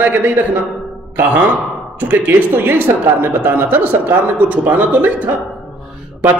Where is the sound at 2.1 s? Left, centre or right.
Right.